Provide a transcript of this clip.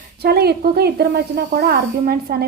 చాలా ఎక్కువగా ఇద్దరి మధ్యన కూడా ఆర్గ్యుమెంట్స్ అనేవి.